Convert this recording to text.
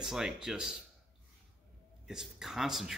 It's like just, it's concentrated.